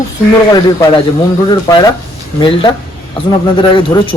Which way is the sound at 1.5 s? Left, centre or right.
Centre.